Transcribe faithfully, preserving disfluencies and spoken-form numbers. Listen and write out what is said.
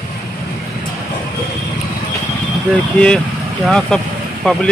देखिए यहाँ सब पब्लिक।